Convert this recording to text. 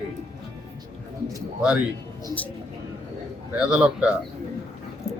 వారి పేదల యొక్క.